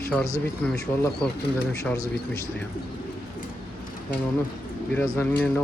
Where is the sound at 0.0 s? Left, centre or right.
Centre.